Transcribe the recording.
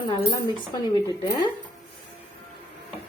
நல்லா மிக்ஸ் பண்ணி விட்டுட்டு.